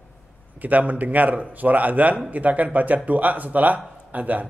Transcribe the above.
Kita mendengar suara azan, kita akan baca doa setelah azan.